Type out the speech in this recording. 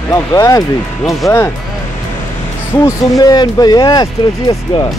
Não vem, Vitor, não vem. Se fosse o mesmo BS, trazia-se gás.